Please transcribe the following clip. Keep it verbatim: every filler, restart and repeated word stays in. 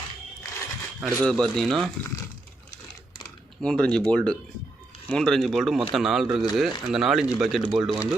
அடுத்தது பார்த்தீங்கன்னா மூன்று இன்ச்சு போல்டு. மூன்று இன்ச்சு போல்டு மொத்தம் நாலு இருக்குது. அந்த நாலு inch bucket bolt வந்து.